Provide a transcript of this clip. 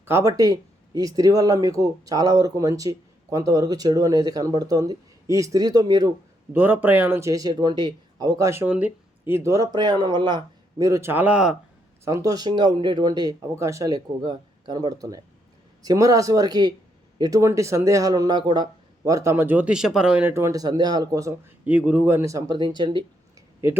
కాబట్టి ఈ స్త్రీ వల్ల మీకు చాలా వరకు మంచి, కొంతవరకు చెడు అనేది కనబడుతోంది. ఈ స్త్రీతో మీరు దూర ప్రయాణం చేసేటువంటి అవకాశం ఉంది. ఈ దూర ప్రయాణం వల్ల మీరు చాలా సంతోషంగా ఉండేటువంటి అవకాశాలు ఎక్కువగా కనబడుతున్నాయి. సింహరాశి వారికి ఎటువంటి సందేహాలు ఉన్నా కూడా వారు తమ జ్యోతిష్యపరమైనటువంటి సందేహాల కోసం ఈ గురువు గారిని సంప్రదించండి.